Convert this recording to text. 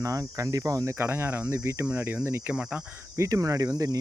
கண்டிப்பாக வந்து கடங்காரன் வந்து வீட்டு முன்னாடி வந்து நிற்க மாட்டான். வீட்டு முன்னாடி வந்து.